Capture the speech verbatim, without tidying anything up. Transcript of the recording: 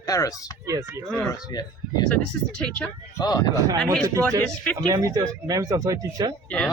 Paris. Yes, yes. Paris, yeah. yeah. So this is the teacher. Oh, hello. And he's I'm also teacher. brought his fifty. Ma'am is, also- ma'am is also a teacher. Yeah.